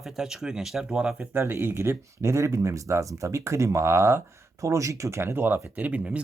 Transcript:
Afetler çıkıyor gençler. Doğal afetlerle ilgili neleri bilmemiz lazım tabii? Klimatolojik kökenli doğal afetleri bilmemiz.